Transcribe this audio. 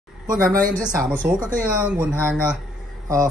Vâng, ngày hôm nay em sẽ xả một số các cái nguồn hàng.